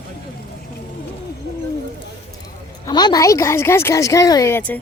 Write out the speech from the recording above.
আমার ভাই ঘাস ঘাস ঘাস ঘাস হয়ে গেছে।